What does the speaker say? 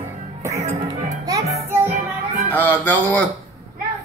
That's still your medicine. Another one? No.